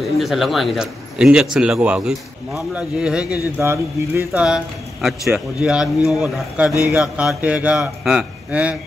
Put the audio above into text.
Injection लगवाएंगे जाकर। Injection लगवाओगे? मामला ये है कि जो दारू पी लेता है। अच्छा। और ये आदमियों को धक्का देगा, काटेगा। हाँ। हैं।